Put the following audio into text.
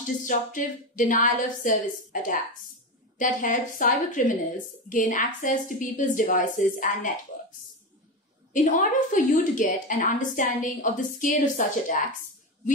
Disruptive denial of service attacks that help cybercriminals gain access to people's devices and networks. In order for you to get an understanding of the scale of such attacks, we